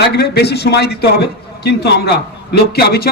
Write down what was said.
লাগবে, বেশি সময় দিতে হবে, কিন্তু আমরা লক্ষ্যে অবিচল।